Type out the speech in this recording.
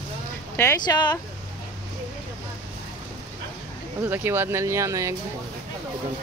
Czesio! O, to takie ładne lniane jakby.